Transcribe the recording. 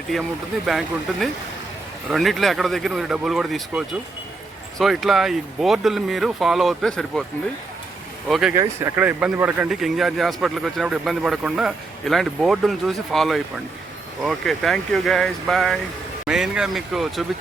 ATM ఉంటుంది, bank ఉంటుంది. రెండిట్లో ఎక్కడ దగ్గర మీరు డబ్బులు కూడా తీసుకోవచ్చు. సో ఇట్లా ఈ బోర్డులు మీరు ఫాలో అవుతే సరిపోతుంది. ఓకే గైస్, ఎక్కడ ఇబ్బంది పడకండి. కింగ్ జార్జి హాస్పిటల్కి వచ్చినప్పుడు ఇబ్బంది పడకుండా ఇలాంటి బోర్డులను చూసి ఫాలో అయిపోండి. Okay, thank you guys, bye. మెయిన్గా మీకు చూపించే.